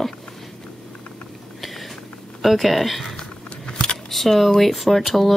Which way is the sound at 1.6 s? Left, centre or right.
Centre.